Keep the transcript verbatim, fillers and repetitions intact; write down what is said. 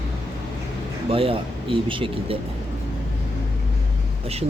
Bayağı iyi bir şekilde aşındı.